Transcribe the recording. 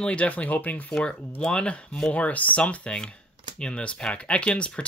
Definitely hoping for one more something in this pack. Ekans,